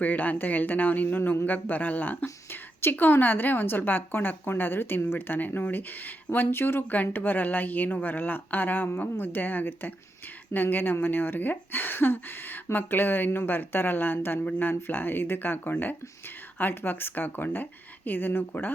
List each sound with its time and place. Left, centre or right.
0.0 s a woman's voice: left
2.2 s whispering: left
2.9 s a woman's voice: left